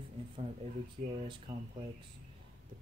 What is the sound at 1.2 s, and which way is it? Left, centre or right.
Speech, right.